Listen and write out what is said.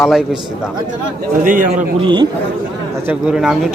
আলাই কইছি দাম। আমরা ঘুরি। আচ্ছা ঘুরুন, আমি।